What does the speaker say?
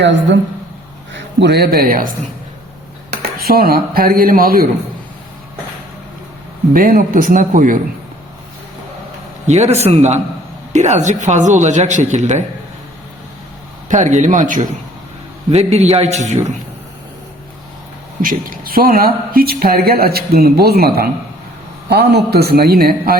Yazdım. Buraya B yazdım. Sonra pergelimi alıyorum. B noktasına koyuyorum. Yarısından birazcık fazla olacak şekilde pergelimi açıyorum. Ve bir yay çiziyorum. Bu şekilde. Sonra hiç pergel açıklığını bozmadan A noktasına yine aynı